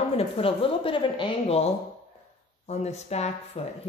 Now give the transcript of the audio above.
I'm going to put a little bit of an angle on this back foot.